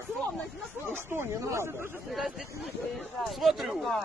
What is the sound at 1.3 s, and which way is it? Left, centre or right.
Speech, right.